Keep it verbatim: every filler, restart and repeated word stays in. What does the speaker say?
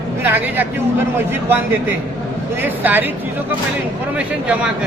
फिर आगे जाके उधर मस्जिद बांध देते हैं। तो ये सारी चीज़ों का पहले इंफॉर्मेशन जमा करें।